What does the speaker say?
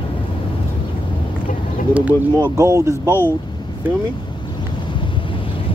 A little bit more gold is bold. Feel me?